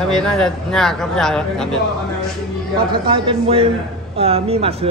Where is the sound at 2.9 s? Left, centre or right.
Centre.